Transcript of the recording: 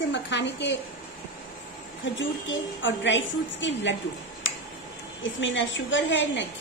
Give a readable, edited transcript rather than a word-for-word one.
मखाने के, खजूर के और ड्राई फ्रूट्स के लड्डू। इसमें ना शुगर है ना।